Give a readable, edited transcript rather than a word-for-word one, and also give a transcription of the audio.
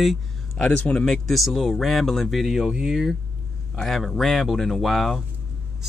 I just want to make this a little rambling video here. I haven't rambled in a while.